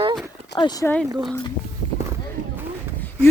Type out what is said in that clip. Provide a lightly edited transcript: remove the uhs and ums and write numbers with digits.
Aşağı in Doğan.